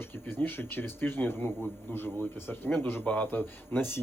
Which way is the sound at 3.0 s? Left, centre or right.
Left.